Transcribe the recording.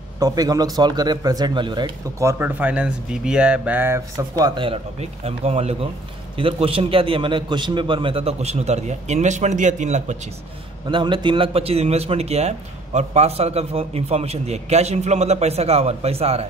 Topic हम लोग solve कर रहे हैं present value, right. तो corporate finance, BBI, बैफ सबको आता है वाला टॉपिक, एमकॉम वाले को। इधर क्वेश्चन क्या दिया, मैंने क्वेश्चन पेपर में था तो क्वेश्चन उतार दिया। इन्वेस्टमेंट दिया 3,25,000, मतलब हमने 3,25,000 इन्वेस्टमेंट किया है और 5 साल का इंफॉर्मेशन दिया है। कैश इनफ्लो मतलब पैसा का आवन, पैसा आ रहा है।